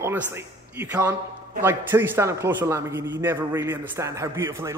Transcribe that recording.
Honestly, you can't, like, till you stand up close to a Lamborghini, you never really understand how beautiful they